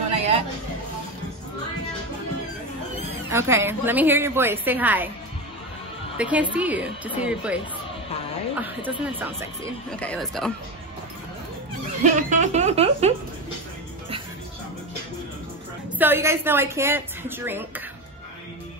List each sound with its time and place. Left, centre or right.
3.3 s a woman's voice: centre
6.1 s a woman's voice: centre
12.0 s speech: right
16.0 s a woman's voice: centre